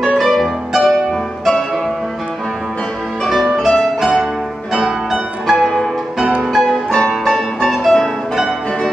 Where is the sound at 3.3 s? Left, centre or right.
Centre.